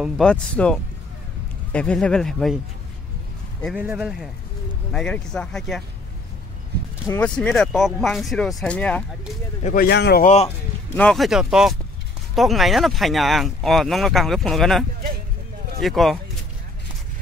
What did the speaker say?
Birds तो available है भाई, अवेलेबल है। Naigra kisa hakya. Phungo simi da tok bang siro saimya. Eko yang rogo no khaito tok tok naina no phaina ang. O nongno kaham khe phunukgano. Eko.